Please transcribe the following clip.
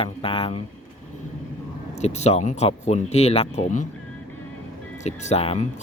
ต่างๆ 12 ขอบคุณที่รักผม 13